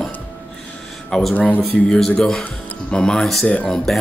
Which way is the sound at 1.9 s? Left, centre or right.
Centre.